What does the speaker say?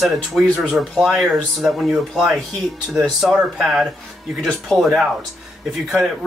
Set of tweezers or pliers so that when you apply heat to the solder pad, you can just pull it out. If you cut it